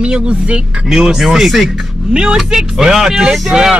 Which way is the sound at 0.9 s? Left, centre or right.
Centre.